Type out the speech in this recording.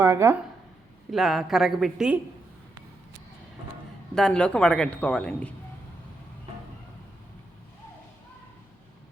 బాగా ఇలా కరగబెట్టి దానిలోకి వడగట్టుకోవాలండి.